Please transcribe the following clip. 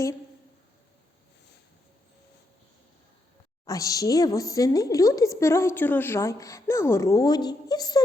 А ще восени люди збирають урожай на городі і в саду.